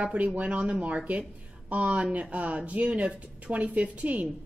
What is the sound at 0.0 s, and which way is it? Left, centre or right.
A woman's voice, right.